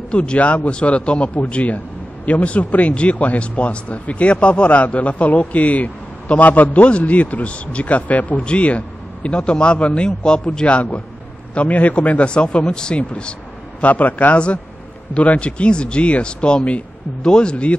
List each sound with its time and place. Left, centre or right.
0.1 s speech: left
13.7 s a man's voice: left